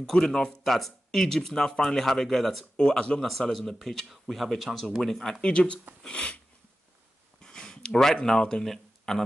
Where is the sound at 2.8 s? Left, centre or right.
Centre.